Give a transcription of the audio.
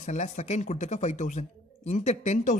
Second கொடுத்துருக்க 5,000. இந்த 10,000.